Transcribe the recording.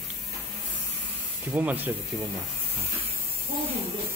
기본만 칠해줘, 기본만.